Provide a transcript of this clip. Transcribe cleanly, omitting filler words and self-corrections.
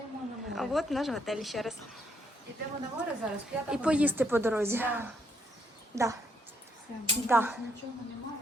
А от наш готель ще раз. Ідемо на море зараз, п'ята І поїсти по дорозі. Да. Все, Да. нічого немає.